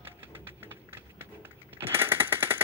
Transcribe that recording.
(no speech)